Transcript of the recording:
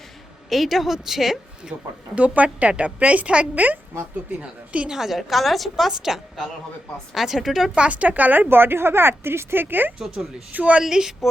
এইটা হচ্ছে দোপাট্টাটা। প্রাইস থাকবে মাত্র 3000। 3000। কালার আছে পাঁচটা। কালার হবে পাঁচটা। আচ্ছা, টোটাল পাঁচটা কালার। বডি হবে 38 থেকে 44। 44।